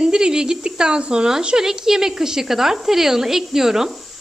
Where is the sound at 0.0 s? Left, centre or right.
Centre.